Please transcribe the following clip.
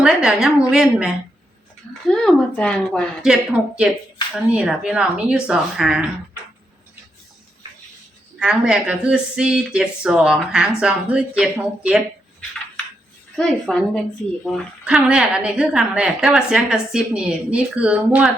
เลยเดี๋ยวยามมื้อเว้นแหม อ้าวมาจางว่า 767เท่านี้ล่ะพี่น้องมีอยู่สองหาง หางแรกก็คือ472หางสองคือ767 เคยฝันจังซี่บ่ ครั้งแรกอันนี้คือครั้งแรก แต่ว่าเสียงกระซิบนี่ นี่คืองวด